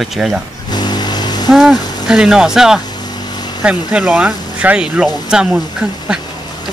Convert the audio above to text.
Chuyện vậy? Thay đi nó sao? Thay một thay lo á, sai lộ ra một khăn.